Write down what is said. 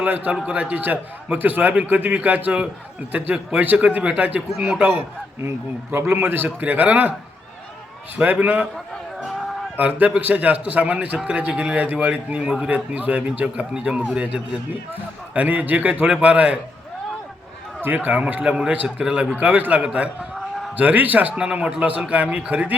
चालू करायची इच्छा, मग ते सोयाबीन कधी विकायचं, त्याचे पैसे कधी भेटायचे, खूप मोठा प्रॉब्लेममध्ये शेतकरी आहे. कारण सोयाबीन अर्ध्यापेक्षा जास्त सामान्य शेतकऱ्याचे गेलेले आहे दिवाळीतनी, मजुऱ्यातनी, सोयाबीनच्या कापणीच्या मजुऱ्याच्या त्याच्यातनी. आणि जे काही थोडेफार आहे ते काम असल्यामुळे शेतकऱ्याला विकावेच लागत आहे. जरी शासनानं म्हटलं असेल का आम्ही खरेदी.